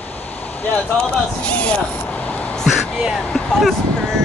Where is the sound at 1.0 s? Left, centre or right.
Left.